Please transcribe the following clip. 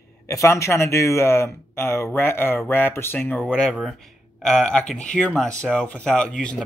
If I'm trying to do rap or sing or whatever, I can hear myself without using the